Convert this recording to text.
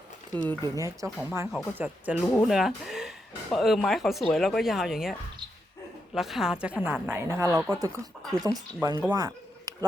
คือเดี๋ยวนี้เจ้าของบ้านเขาก็จะรู้นะ ว่าเออไม้เขาสวยแล้วก็ยาวอย่างเงี้ย ราคาจะขนาดไหนนะคะ เราก็คือต้องเหมือนกับว่า